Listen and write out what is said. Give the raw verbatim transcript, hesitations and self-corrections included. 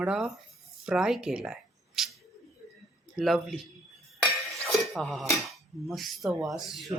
Fry केला आहे. Lovely. हा हा, मस्त वास.